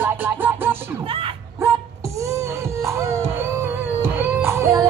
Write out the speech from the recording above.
Like.